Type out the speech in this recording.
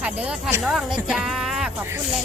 ค่ะเด้อท่านรองเลยจ้า ขอบคุณห